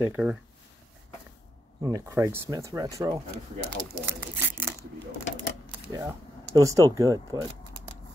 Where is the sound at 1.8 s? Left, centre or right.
Centre.